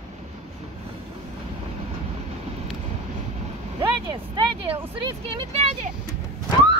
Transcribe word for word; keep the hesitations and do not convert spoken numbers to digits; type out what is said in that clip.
Ready, steady, уссурийские медведи!